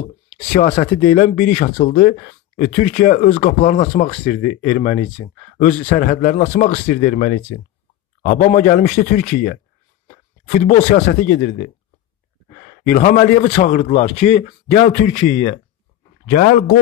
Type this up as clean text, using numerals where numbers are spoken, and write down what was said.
Siyasəti deyilən bir iş açıldı. Türkiyə öz qapılarını açmaq istirdi erməni üçün. Öz sərhədlərini açmaq istirdi erməni üçün. Obama gəlmişdi Türkiyəyə. Futbol siyasəti gedirdi. İlham Əliyevi çağırdılar ki, gəl Türkiyəyə. Gəl.